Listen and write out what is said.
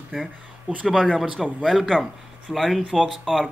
सकते हैं। उसके बाद यहाँ पर इसका welcome flying fox are.